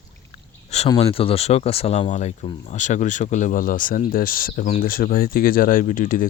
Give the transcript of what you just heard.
সম্মানিত দর্শক, আসসালামু আলাইকুম। আশা করি সকলে ভালো আছেন। দেশ এবং দেশের বাইরে থেকে যারা এই ভিডিওটি।